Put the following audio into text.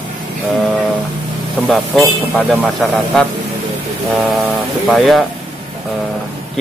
Sembako kepada masyarakat supaya.